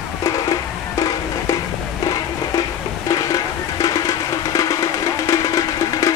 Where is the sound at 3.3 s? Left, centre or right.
Left.